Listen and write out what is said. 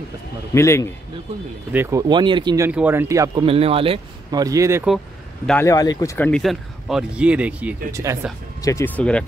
मिलेंगे। बिल्कुल मिलेंगे। तो देखो 1 ईयर की इंजन की वारंटी आपको मिलने वाले। और ये देखो डाले वाले कुछ कंडीशन, और ये देखिए कुछ ऐसा चेचिस वगैरह।